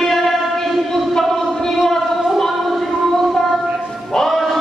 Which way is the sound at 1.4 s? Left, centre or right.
Centre.